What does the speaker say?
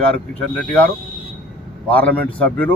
గారు కిషన్ రెడ్డి గారు, పార్లమెంటు సభ్యులు.